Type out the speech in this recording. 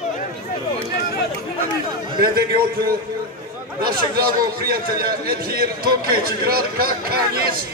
Medeni od našeg dragog prijatelja Edhir Tokić, grad Kakanjic.